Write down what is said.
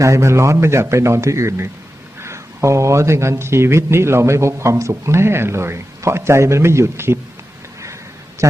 ใจมันร้อนมันอยากไปนอนที่อื่นนี่ อ๋อถ้างั้นชีวิตนี้เราไม่พบความสุขแน่เลยเพราะใจมันไม่หยุดคิด ใจ